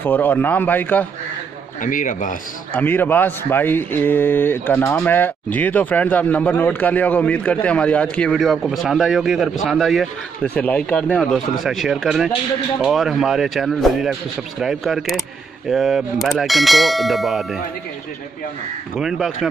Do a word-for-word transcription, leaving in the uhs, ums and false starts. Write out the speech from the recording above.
Four. और नाम भाई का? अमीर अब्बास। अमीर अब्बास भाई ए, का नाम है जी। तो फ्रेंड्स, आप नंबर नोट कर लिया होगा। उम्मीद करते हैं हमारी आज की ये वीडियो आपको पसंद आई होगी। अगर पसंद आई है तो इसे लाइक कर दें और दोस्तों के साथ शेयर कर दें और हमारे channel village life को सब्सक्राइब करके बेल आइकन को दबा दें। कमेंट बॉक्स में।